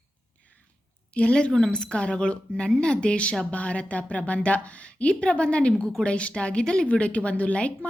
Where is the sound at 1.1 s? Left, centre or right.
Left.